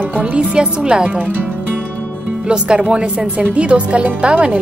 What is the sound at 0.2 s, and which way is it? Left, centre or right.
Speech, centre.